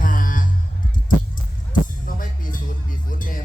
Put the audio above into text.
น้องไม่ปีศูนย์ปีศูนย์แม่